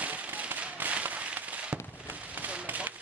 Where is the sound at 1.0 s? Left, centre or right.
Right.